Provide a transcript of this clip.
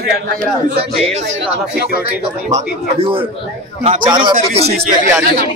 Jail से ज्यादा security तो कहीं होती नहीं है। अभी वो चारों एप्लीकेशंस पे भी आर्ग्यू।